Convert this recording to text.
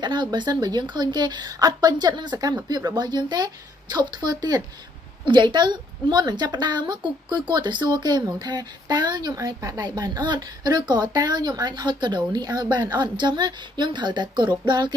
ក៏ដោយបើសិនបើយើងឃើញគេអត់ពេញចិត្តនឹងសកម្មភាពរបស់យើងទេឈប់ធ្វើទៀតនិយាយទៅមុននឹងចាប់ផ្ដើមគឺគួរតែសួរគេហ្មងថាតើខ្ញុំអាចប៉ះដៃបានអត់ឬក៏តើខ្ញុំអាចហុចកាដូនេះឲ្យបានអត់អញ្ចឹងយើងត្រូវតែគោរពដល់គេ។